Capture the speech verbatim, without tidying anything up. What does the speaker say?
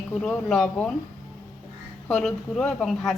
গুঁড়ো, লবণ, হলুদ গুঁড়ো এবং ভাজা।